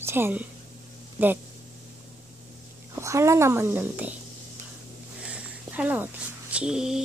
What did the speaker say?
셋, 넷. 하나 남았는데. 하나 어디있지?